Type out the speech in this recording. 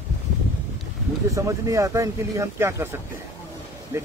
मुझे समझ नहीं आता इनके लिए हम क्या कर सकते हैं।